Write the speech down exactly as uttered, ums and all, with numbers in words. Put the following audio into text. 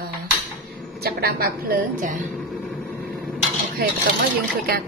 ចាប់ផ្ដើមបើកភ្លើងចា។ OK បន្ទាប់មកយើងធ្វើការ